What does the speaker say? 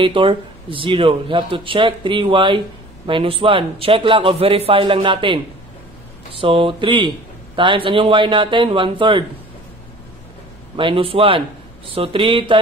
0. You have to check 3y minus 1. Check lang o verify lang natin. So, 3 times, ano yung y natin? 1/3 minus 1. So, 3 times